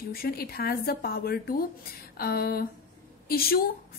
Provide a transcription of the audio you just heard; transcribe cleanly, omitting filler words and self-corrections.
It has the power to issue